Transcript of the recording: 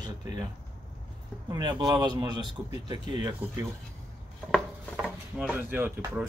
Ее. У меня была возможность купить такие, я купил. Можно сделать и проще.